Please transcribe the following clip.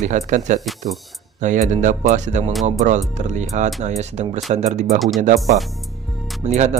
Lihatkan saat itu, Naya dan Dapa sedang mengobrol. Terlihat Naya sedang bersandar di bahunya Dapa. Melihat